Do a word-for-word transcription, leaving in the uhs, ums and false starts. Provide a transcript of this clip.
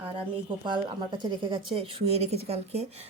আর আমি গোপাল আমার কাছে রেখে গেছে, শুয়ে রেখেছি কালকে।